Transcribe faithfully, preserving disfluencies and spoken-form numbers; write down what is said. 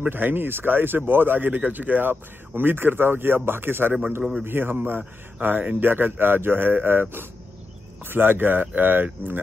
है नहीं, स्काई से बहुत आगे निकल चुके हैं आप। उम्मीद करता हूँ कि अब बाकी सारे मंडलों में भी हम आ, इंडिया का आ, जो है फ्लैग।